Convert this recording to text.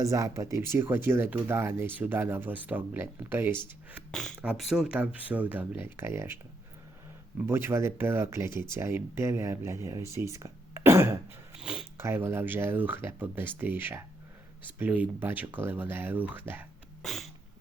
Запад, і всі хотіли туди, а не сюди, на восток, блядь. Ну, то есть, абсурд абсурдом, блядь, конечно. Будь вони прокляті, ця імперія, блядь, російська. Хай вона вже рухне побистріше. Сплю і бачу, коли вона рухне.